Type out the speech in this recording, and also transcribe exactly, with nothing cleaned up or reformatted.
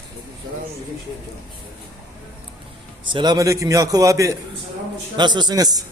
Selamünaleyküm Yakup abi. Nasılsınız?